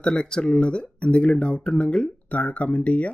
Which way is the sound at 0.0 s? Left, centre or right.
Left.